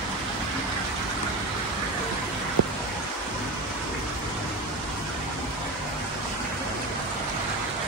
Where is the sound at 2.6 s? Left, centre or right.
Right.